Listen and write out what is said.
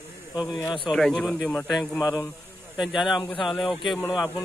हें सॉल्व करून दी म्हणून टँक मारून. तेंच्यांनी आमकां सांगलें ओके म्हणून आपूण.